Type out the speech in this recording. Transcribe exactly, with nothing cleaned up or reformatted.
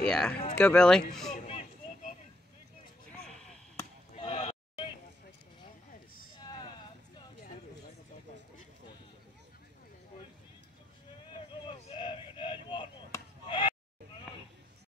Yeah. Let's go, Billy.